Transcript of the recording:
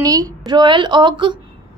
Royal Oak.